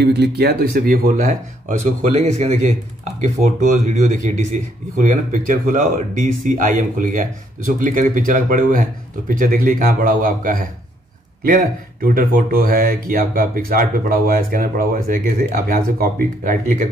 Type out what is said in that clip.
भी क्लिक किया तो इससे ये खोल रहा है और इसको खोलेंगे, इसके अंदर देखिए आपके फोटोज वीडियो देखिए DC ये खुल गया ना, पिक्चर खुला और DCIM खुल गया है। तो इसको क्लिक करके पिक्चर आगे पड़े हुए हैं तो पिक्चर देख लीजिए कहाँ पड़ा हुआ आपका है, क्लियर है। ट्विटर फोटो है कि आपका पिक्सार्ट पे पड़ा हुआ है, स्कैनर पड़ा हुआ है, इस तरीके से आप यहाँ से copy right click करके।